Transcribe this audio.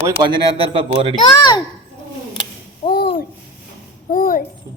போய் கொஞ்ச நேரம் தான் இருப்பா, போர் அடிக்கும்.